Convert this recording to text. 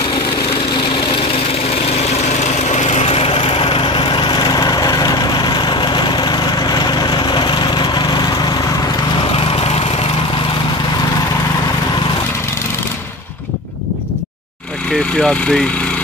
Kif jgħaddi.